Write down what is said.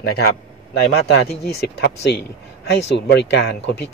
นะครับในมาตราที่ 20/4 ให้ศูนย์บริการคนพิ